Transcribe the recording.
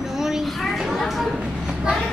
Hurry up.